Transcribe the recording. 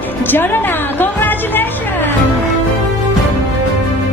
Jharana, congratulations.